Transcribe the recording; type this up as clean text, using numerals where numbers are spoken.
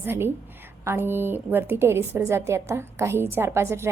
झाली आणि वरती टेरेसवर जाते आता. काही 4-5.